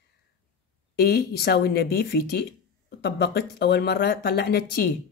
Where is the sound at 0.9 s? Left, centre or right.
Left.